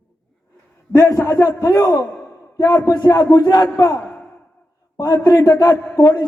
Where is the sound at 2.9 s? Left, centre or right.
Left.